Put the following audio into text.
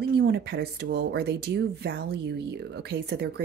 You on a pedestal, or they do value you, okay? So they're